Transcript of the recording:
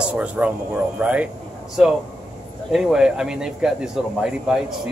Dinosaurs roam the world, right? So, anyway, I mean, they've got these little Mighty Bites.